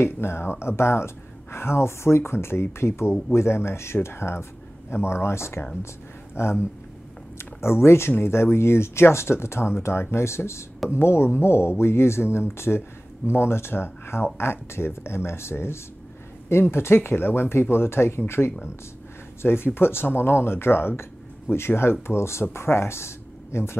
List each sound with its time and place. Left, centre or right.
0.0 s speech: left